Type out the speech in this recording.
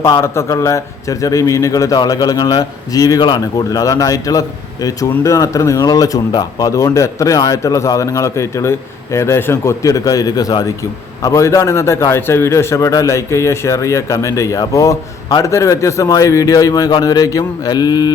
പാടത്തൊക്കെ ഉള്ള ചെറിയ ചെറിയ മീനുകൾ, തവളകൾ, ഇങ്ങനെയുള്ള ജീവികളാണ് കൂടുതൽ. അതാണ് ആയിട്ടുള്ള ചുണ്ട് അത്ര നീളമുള്ള ചുണ്ടാണ്. അപ്പോൾ അതുകൊണ്ട് എത്ര ആഴത്തുള്ള സാധനങ്ങളൊക്കെ ആയിട്ടുള്ള ഏകദേശം കൊത്തിയെടുക്കാൻ ഇതൊക്കെ സാധിക്കും. അപ്പോൾ ഇതാണ് ഇന്നത്തെ കാഴ്ച. വീഡിയോ ഇഷ്ടപ്പെട്ടാൽ ലൈക്ക് ചെയ്യുക, ഷെയർ ചെയ്യുക, കമൻറ്റ് ചെയ്യുക. അപ്പോൾ അടുത്തൊരു വ്യത്യസ്തമായ വീഡിയോയുമായി കാണുന്നവരേക്കും എല്ലാ.